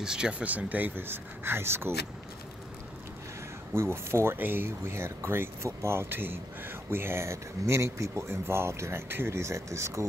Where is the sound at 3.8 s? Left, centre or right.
Right.